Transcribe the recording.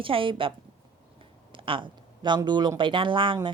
ใช่แบบ ลองดูลงไปด้านล่างนะ